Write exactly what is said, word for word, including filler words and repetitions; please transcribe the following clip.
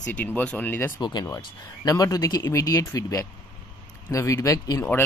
It involves only the spoken words. Number two দেখি immediate feedback. The feedback in oral.